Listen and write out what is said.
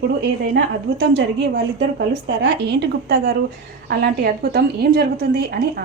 ఇప్పుడు ఏదైనా అద్భుతం జరిగి వాళ్ళిద్దరూ కలుస్తారా ఏంటి గుప్తా గారు? అలాంటి అద్భుతం ఏం జరుగుతుంది అని.